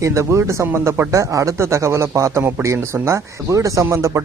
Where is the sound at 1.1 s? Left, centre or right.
Right.